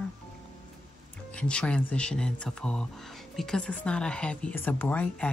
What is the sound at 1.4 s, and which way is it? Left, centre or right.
Speech, centre.